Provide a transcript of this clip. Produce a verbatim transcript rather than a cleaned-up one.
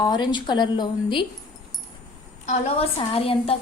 Orange కలర్లో ఉంది. All over sari అంతా.